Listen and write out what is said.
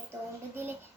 तोंड दिले.